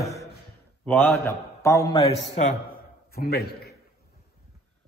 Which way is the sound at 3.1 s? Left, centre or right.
Left.